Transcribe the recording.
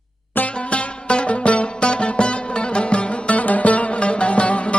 (no speech)